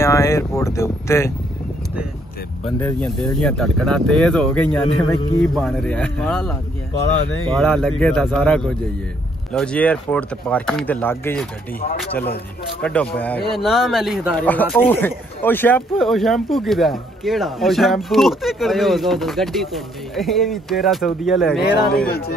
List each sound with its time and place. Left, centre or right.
0.0 s speech: centre
2.6 s speech: centre
7.5 s speech: centre
21.9 s speech: left